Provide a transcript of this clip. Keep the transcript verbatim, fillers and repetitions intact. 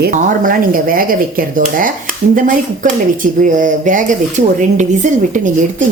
நார்மலாக நீங்கள் வேக வைக்கிறதோட இந்த மாதிரி குக்கரில் வச்சு வேக வச்சு ஒரு ரெண்டு விசில் விட்டு நீங்கள் எடுத்து.